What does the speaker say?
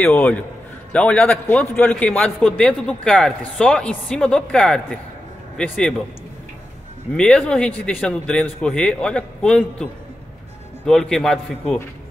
Óleo. Dá uma olhada quanto de óleo queimado ficou dentro do cárter, só em cima do cárter. Percebam. Mesmo a gente deixando o dreno escorrer, olha quanto do óleo queimado ficou.